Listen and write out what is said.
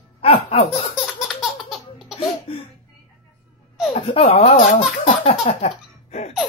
Ow, ow. Ow, ow, ow.